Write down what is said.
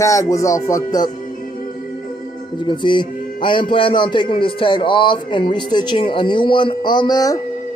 Tag was all fucked up. As you can see, I am planning on taking this tag off and restitching a new one on there.